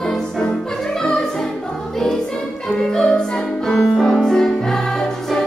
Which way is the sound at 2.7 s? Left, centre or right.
Centre.